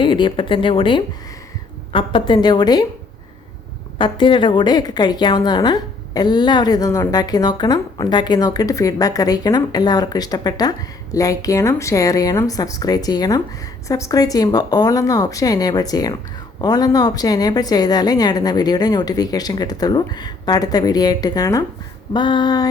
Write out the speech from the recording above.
ഇടിയപ്പത്തിന്റെ കൂടെയും അപ്പത്തിന്റെ കൂടെയും പത്തിരിയുടെ കൂടെയൊക്കെ കഴിക്കാവുന്നതാണ്. എല്ലാവരും ഇതൊന്ന് ഉണ്ടാക്കി നോക്കണം. ഉണ്ടാക്കി നോക്കിയിട്ട് ഫീഡ്ബാക്ക് അറിയിക്കണം. എല്ലാവർക്കും ഇഷ്ടപ്പെട്ട ലൈക്ക് ചെയ്യണം, ഷെയർ ചെയ്യണം, സബ്സ്ക്രൈബ് ചെയ്യണം. സബ്സ്ക്രൈബ് ചെയ്യുമ്പോൾ ഓൾ എന്ന ഓപ്ഷൻ എനേബിൾ ചെയ്യണം. ഓൾ എന്ന ഓപ്ഷൻ എനേബിൾ ചെയ്താലേ ഞാൻ ഇടുന്ന വീഡിയോയുടെ നോട്ടിഫിക്കേഷൻ കിട്ടത്തുള്ളൂ. അപ്പോൾ അടുത്ത വീഡിയോ ആയിട്ട് കാണാം. ബായ്.